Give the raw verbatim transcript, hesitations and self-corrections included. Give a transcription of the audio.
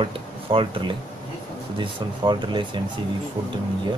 Fault relay. So this one fault relay N C we put in here.